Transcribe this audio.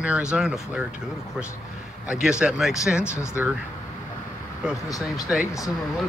Arizona flair to it. Of course, I guess that makes sense since they're both in the same state and similar.